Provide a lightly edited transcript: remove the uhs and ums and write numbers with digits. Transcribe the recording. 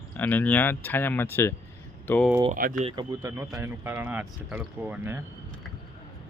અને ત્યાં છાયામાં છે. તો આજે કબૂતર નહોતા એનું કારણ આ જ છે, તડકો અને.